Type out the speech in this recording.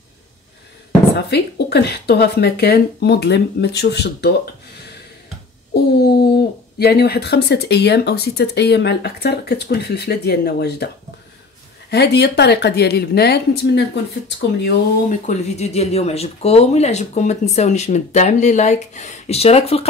صافي، وكنحطوها في مكان مظلم ما تشوفش الضوء، و يعني واحد 5 أيام او 6 أيام على الأكثر كتكون الفلفله ديالنا واجدة. هذه هي الطريقة ديالي البنات، نتمنى نكون فدتكم اليوم، يكون الفيديو ديال اليوم عجبكم. ولا عجبكم ما تنساونيش من الدعم، les likes، اشتراك في القناة.